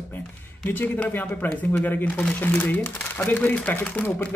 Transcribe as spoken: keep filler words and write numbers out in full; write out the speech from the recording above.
सकते हैं। नीचे की तरफ यहाँ पे प्राइसिंग वगैरह की इन्फॉर्मेशन दी गई है। अब एक बार इस पैकेट को मैं ओपन।